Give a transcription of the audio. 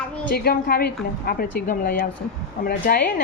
ચીગમ ખાવી જ ને? આપણે ચીગમ લઈ આવશું હમણાં જઈએ ને.